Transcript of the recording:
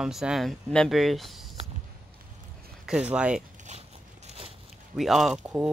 I'm saying? Members, cause like we all cool.